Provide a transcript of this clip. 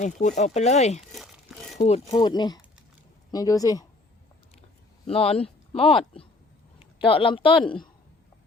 นี่ขูดออกไปเลย ขูดขูดนี่ นี่ดูสิ หนอนมอด เจาะลำต้น